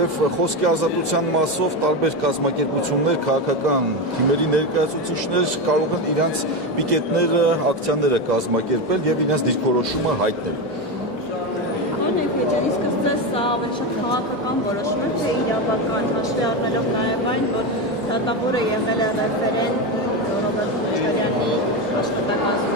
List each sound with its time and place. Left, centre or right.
0.6 s a man's voice: right
6.9 s a man's voice: right
9.3 s a man's voice: right